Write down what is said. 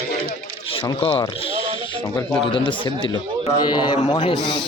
শঙ্কর শঙ্কর কিন্তু দুর্দান্ত সেভ দিল। মহেশ।